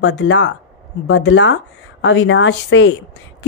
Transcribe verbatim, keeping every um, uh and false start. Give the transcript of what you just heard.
बदला, बदला अविनाश से।